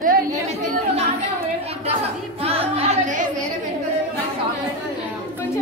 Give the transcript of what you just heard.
వేరే.